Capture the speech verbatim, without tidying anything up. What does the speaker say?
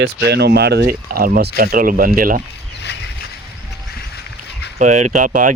ಸ್ಪ್ರೇನು ಮಾಡಿದ್ವಿ, almost control ಬಂದಿಲ್ಲ. So ಎರಡು ಕ್ರಾಪ್ ಆಗಿ.